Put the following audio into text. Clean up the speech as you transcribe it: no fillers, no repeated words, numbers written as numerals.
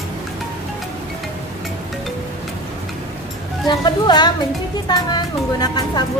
Yang kedua, mencuci tangan menggunakan sabun.